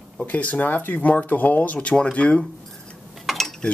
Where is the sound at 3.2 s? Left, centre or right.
Centre.